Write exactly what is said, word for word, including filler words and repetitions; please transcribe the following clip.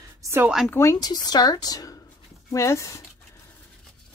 So I'm going to start with